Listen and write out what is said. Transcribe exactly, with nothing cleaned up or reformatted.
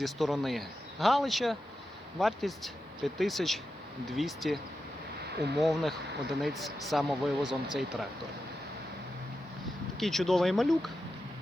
Зі сторони Галича, вартість п'ять тисяч двісті умовних одиниць самовивозом цей трактор. Такий чудовий малюк.